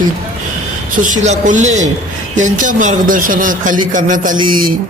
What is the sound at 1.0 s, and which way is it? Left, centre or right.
A man's voice, right.